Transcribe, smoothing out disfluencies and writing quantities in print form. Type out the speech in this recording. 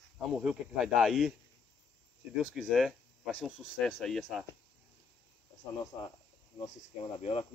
Vamos ver o que é que vai dar aí. Se Deus quiser, vai ser um sucesso aí nosso esquema da viola.